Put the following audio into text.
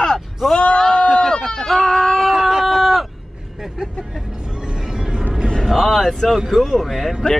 Oh! Oh, it's so cool, man.